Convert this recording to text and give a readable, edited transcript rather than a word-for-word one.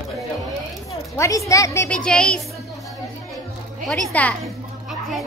What is that, Baby Jace? What is that?